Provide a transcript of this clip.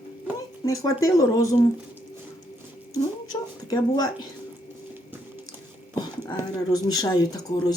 Ні, не хватило розуму. Ну, нічого, таке буває. О, зараз розмішаю таку.